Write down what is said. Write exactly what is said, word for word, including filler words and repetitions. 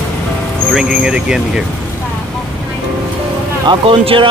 Drinking it again here. អរគុណច្រើន។